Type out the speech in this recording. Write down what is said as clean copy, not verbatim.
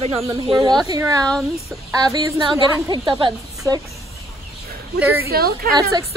We're walking around. Abby is now getting picked up at 6:30. Still kind of